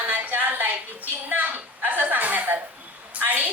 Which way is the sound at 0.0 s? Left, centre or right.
Right.